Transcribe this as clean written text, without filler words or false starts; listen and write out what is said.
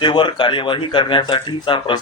वर कार्यवाही करण्यासाठीचा.